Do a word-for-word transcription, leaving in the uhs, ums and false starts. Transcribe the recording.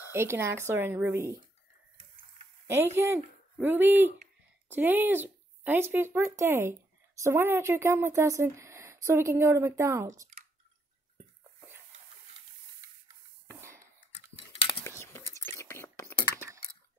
Aiken, Axler, and Ruby. Aiken, Ruby, today is Ice Beef's birthday, so why don't you come with us and so we can go to McDonald's?